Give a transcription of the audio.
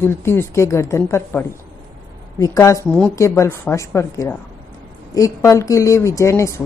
झूलती उसके गर्दन पर पड़ी। विकास मुंह के बल फर्श पर गिरा। एक पल के लिए विजय ने सोचा।